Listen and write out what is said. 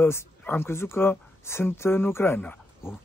Am crezut că sunt în Ucraina.